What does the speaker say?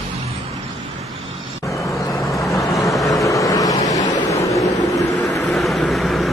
(no speech)